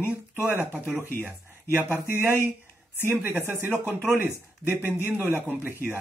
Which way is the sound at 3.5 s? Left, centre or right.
Right.